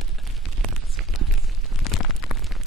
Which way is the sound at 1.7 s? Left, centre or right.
Left.